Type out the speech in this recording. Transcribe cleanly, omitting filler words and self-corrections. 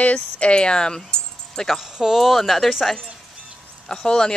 Is a like a hole on the other side, a hole on the